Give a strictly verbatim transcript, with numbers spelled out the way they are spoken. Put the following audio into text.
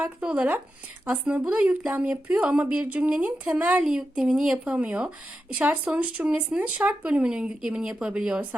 Farklı olarak aslında bu da yüklem yapıyor ama bir cümlenin temel yüklemini yapamıyor. Şart sonuç cümlesinin şart bölümünün yüklemini yapabiliyor.